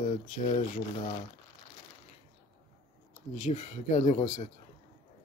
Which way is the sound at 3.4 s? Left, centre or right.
Left.